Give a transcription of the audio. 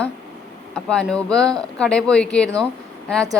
അപ്പോൾ അനൂപ് കടയിൽ പോയിക്കായിരുന്നു. അങ്ങനെ.